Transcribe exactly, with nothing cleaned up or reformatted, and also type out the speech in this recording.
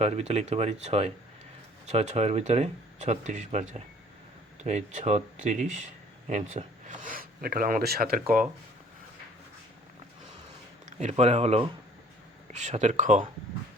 ছয়ের ভিতরে লিখতে পারি ছয়, ছয় ছয়ের ভিতরে ছত্রিশ বার যায়, তো এই ছত্রিশ অ্যান্সার। এটা হলো আমাদের সাতের ক। এরপরে হলো সাতের খ।